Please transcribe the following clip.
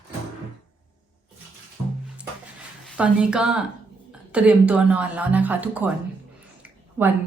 ตอนนี้ก็ เตรียมตัวนอนแล้วนะคะทุกคน วัน